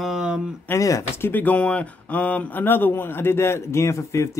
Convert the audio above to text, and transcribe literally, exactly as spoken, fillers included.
Um, and yeah, let's keep it going. Um, another one, I did that again for fifty.